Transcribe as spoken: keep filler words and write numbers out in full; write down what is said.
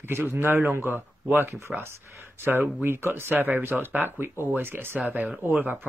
because it was no longer working for us. So we got the survey results back. We always get a survey on all of our products.